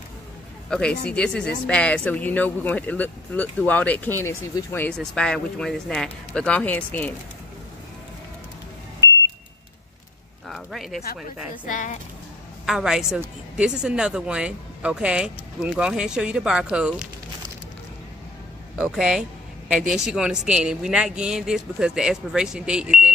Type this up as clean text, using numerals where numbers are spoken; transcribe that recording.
Okay, see, this is expired, so you know we're going to have to look through all that candy and see which one is expired, which one is not. But go ahead and scan it. All right, that's 25 cents. All right, so this is another one, okay? We're going to go ahead and show you the barcode, okay? And then she's going to scan it. We're not getting this because the expiration date is in.